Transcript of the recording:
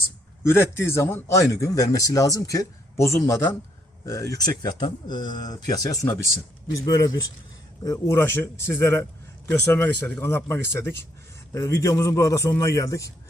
Ürettiği zaman aynı gün vermesi lazım ki bozulmadan yüksek fiyattan piyasaya sunabilsin. Biz böyle bir uğraşı sizlere göstermek istedik, anlatmak istedik. Videomuzun burada sonuna geldik.